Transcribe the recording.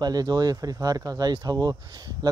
पहले जो ये फ्री फायर का साइज़ था वो।